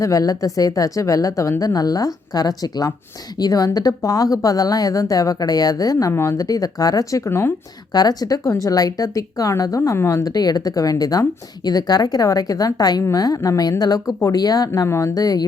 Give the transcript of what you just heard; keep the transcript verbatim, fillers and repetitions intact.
வெல்லத்தை சேர்த்தாச்சு. வெல்லத்தை வந்து நல்லா கரைச்சிக்கலாம். இது வந்துட்டு பாகு பதெல்லாம் எதுவும் தேவை கிடையாது. நம்ம வந்துட்டு இதை கரைச்சிக்கணும். கரைச்சிட்டு கொஞ்சம் லைட்டாக திக்கானதும் நம்ம வந்துட்டு எடுத்துக்க வேண்டியதான். இது கரைக்கிற வரைக்கும் தான் டைமு. நம்ம எந்த அளவுக்கு பொடியாக நம்ம வந்து.